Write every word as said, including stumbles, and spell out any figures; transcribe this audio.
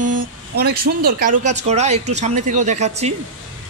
অনেক সুন্দর কারুকাজ করা, একটু সামনে থেকেও দেখাচ্ছি।